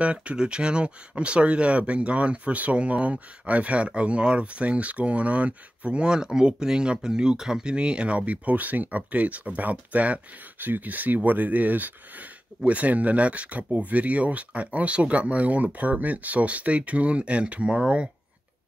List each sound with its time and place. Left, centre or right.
0.0 s speech: right